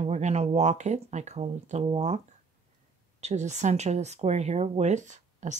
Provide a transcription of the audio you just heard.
We're going to walk it, I call it the walk, to the center of the square here with a